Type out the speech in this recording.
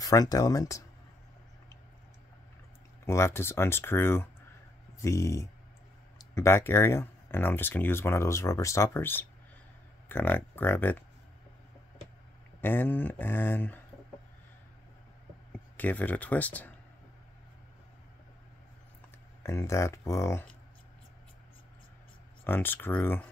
Front element. We'll have to unscrew the back area, and I'm just going to use one of those rubber stoppers. Kind of grab it in and give it a twist, and that will unscrew.